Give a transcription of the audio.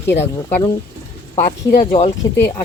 রাখবো, কারণ পাখিরা জল খেতে।